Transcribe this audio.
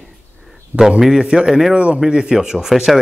2018, enero de 2018, fecha de